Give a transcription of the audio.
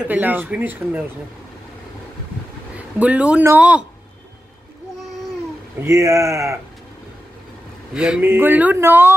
पिलाओ। फिनिश करना है उसे। गुल्लू no. Yeah. Yummy. Gullu no.